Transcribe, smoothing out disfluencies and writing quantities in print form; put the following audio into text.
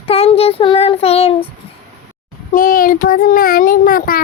Time చూస్తున్నాను friends. నేను వెళ్ళిపోతున్నా అని మా.